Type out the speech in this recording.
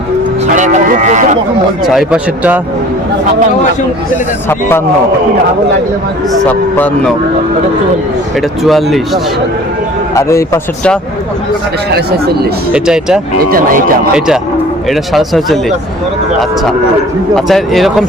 আচ্ছা, এই পাশেরটা 56, 56। এটা 44। আর এই পাশেরটা? 46.5। এটা এটা? এটা না, এটা। এটা 46.5। আচ্ছা আচ্ছা, এরকম।